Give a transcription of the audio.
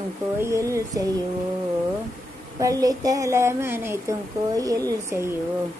கோயில் செய்வோம். பள்ளித்தலம் அனைத்தும் கோயில் செய்வோம்.